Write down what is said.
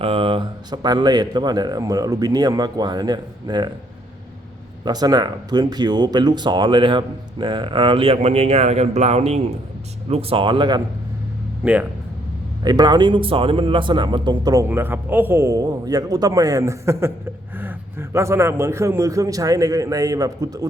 สแตนเลสหรือเปล่าเนี่ยเหมือนอลูมิเนียมมากกว่านะเนี่ยนะฮะ ลักษณะพื้นผิวเป็นลูกศรเลยนะครับนะเรียกมันง่ายๆแล้วกัน Browning ลูกศรแล้วกัน เนี่ย ไอ้ Browning ลูกศรนี่มันลักษณะมันตรงๆนะครับ โอ้โห อย่างกับอุลตร้าแมน ลักษณะเหมือนเครื่องมือเครื่องใช้ในแบบอุล